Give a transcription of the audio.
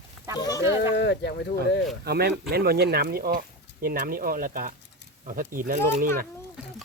ตำ เด้อแจกไม่ทู่เด้อ เอาแม่นบ่เย็นน้ำนี่อ้อเย็นน้ำนี่อ้อแล้วก็เอาสตีนนั้นลงนี่นะ